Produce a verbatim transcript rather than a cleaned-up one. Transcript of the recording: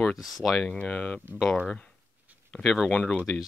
Or the sliding uh, bar. If you ever wondered what these